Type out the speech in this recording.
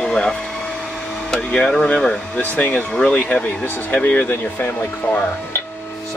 Left. But you got to remember, this thing is really heavy. This is heavier than your family car.